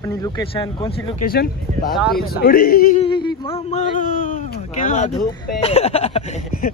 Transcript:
अपनी लोकेशन, कौन सी लोकेशन? उड़ी मामा क्या धूप पे।